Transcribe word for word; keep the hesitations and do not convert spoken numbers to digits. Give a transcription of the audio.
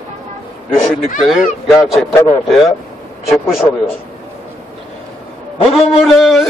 Düşündükleri gerçekten ortaya çıkmış oluyor. Bugün burada.